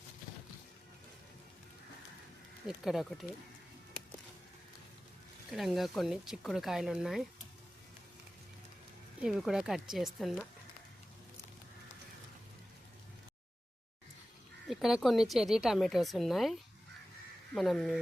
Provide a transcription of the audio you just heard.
ఇక్కడ ఒకటి, ఇక్కడ ఇంకా కొన్ని చిక్కుడుకాయలు ఉన్నాయి. ఇవి కూడా కట్ చేస్తున్నా. ఇక్కడ కొన్ని చెర్రీ టమాటోస్ ఉన్నాయి. మనం.